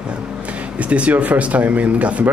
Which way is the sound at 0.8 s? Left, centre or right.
Right.